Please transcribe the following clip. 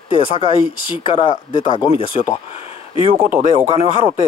て堺市から出たゴミですよということで、お金を払って。